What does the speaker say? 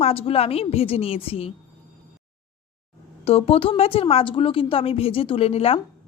মাছগুলো আমি ভেজে নিয়েছি। তো প্রথম ব্যাচের মাছগুলো কিন্তু আমি ভেজে তুলে নিলাম।